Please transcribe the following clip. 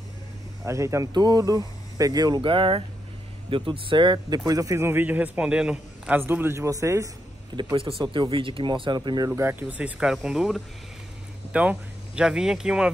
Ajeitando tudo, peguei o lugar, deu tudo certo. Depois eu fiz um vídeo respondendo as dúvidas de vocês, que depois que eu soltei o vídeo aqui mostrando o primeiro lugar que vocês ficaram com dúvida. Então, já vim aqui uma